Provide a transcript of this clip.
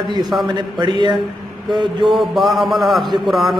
हदीस मैंने पढ़ी है कि जो बाअमल हाफ़िज़ कुरान।